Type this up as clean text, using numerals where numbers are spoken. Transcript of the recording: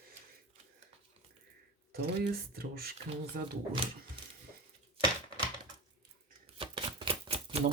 To jest troszkę za dużo. No.